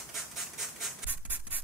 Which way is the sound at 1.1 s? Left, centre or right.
Right.